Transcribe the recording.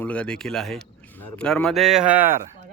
मुलगा देखील आहे. नर्मदे हर.